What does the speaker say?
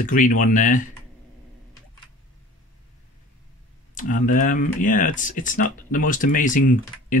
The green one there. And yeah, it's not the most amazing.